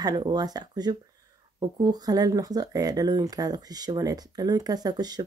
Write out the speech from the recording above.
Oo waasac ku shub oo kuu qalal noqdo ayaa dhalooyinkaada ku shubaneed, dhalooyinkaasaa ku shub.